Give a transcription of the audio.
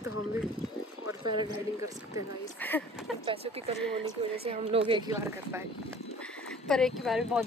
तो हम भी और पैराग्लाइडिंग कर सकते हैं गाइस। पैसों की कमी होने की वजह से हम लोग एक ही बार कर पाए, पर एक ही बार भी बहुत।